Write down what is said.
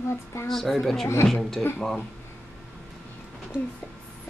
Sorry about your measuring tape, Mom. This is